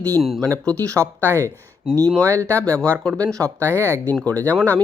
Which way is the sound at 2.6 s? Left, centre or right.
Centre.